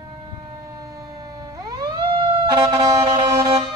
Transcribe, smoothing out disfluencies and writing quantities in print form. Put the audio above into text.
(no speech)